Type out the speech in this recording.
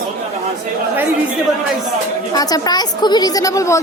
Very reasonable price. আচ্ছা, price খুবই reasonable.